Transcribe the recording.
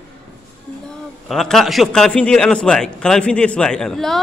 قرا، شوف، قرا فين داير أنا صباعي، قرا فين داير صباعي أنا.